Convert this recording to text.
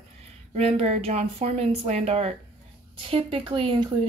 Remember, John Foreman's land art typically included